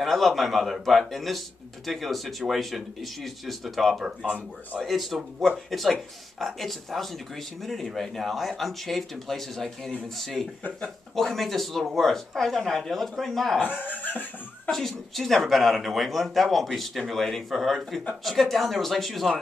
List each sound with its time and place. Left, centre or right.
0.0 s speech: centre
13.6 s speech: left
14.7 s speech: centre